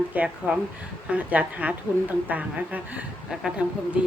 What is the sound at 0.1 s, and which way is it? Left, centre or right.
A woman's voice, centre.